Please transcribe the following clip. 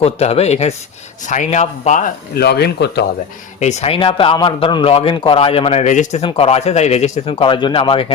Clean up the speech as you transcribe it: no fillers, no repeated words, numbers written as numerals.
করতে হবে। এখানে সাইন আপ বা লগ ইন করতে হবে। এই সাইন আপে আমার ধরুন লগ ইন করা আছে, মানে রেজিস্ট্রেশন করা আছে, তাই রেজিস্ট্রেশন করার জন্য আমাকে এখানে।